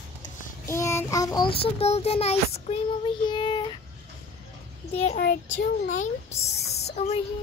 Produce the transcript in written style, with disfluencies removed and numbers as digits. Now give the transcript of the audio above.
And I've also built an ice cream over here. There are two lamps over here.